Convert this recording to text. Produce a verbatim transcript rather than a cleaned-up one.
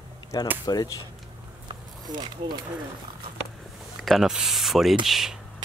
Got enough footage? Hold on, hold on, hold on. Got enough footage?